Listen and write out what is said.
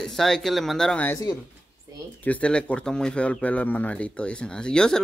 ¿Sabe qué le mandaron a decir? Sí. Que usted le cortó muy feo el pelo a Manuelito, dicen así. Yo se